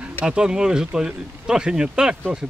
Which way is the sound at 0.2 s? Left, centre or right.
Centre.